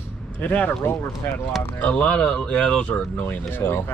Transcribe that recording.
It had a roller pedal on there. A lot of, yeah, those are annoying as hell.